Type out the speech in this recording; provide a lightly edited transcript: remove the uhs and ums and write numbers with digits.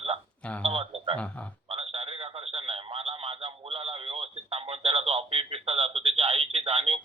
समजलं का? हां हां. मला शारीरिक आकर्षण नाही, मला माझ्या मुलाला व्यवस्थित सांभाळून त्याला तो ऑफिसला जातो, त्याच्या आईची जाणीव.